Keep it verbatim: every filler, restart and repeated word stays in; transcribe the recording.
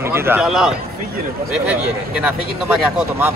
Κοίτα. Δεν φεύγει ρε. Και να φύγει το μαριακό το μαύρο.